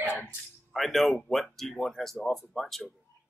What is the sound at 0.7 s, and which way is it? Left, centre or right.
Speech, centre.